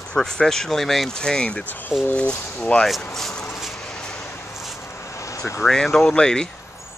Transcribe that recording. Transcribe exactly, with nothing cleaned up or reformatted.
Professionally maintained its whole life. It's a grand old lady.